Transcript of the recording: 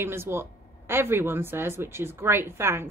As what everyone says, which is great, thanks.